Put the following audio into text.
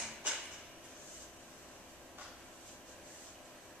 (no speech)